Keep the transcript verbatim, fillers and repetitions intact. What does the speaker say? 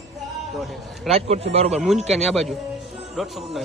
રાજકોટ થી બરોબર મુંજકાની આ બાજુ. દોઢસો.